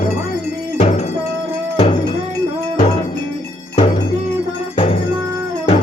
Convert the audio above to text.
सर्वांगी सुंदर शेंदुराची, सिद्धी.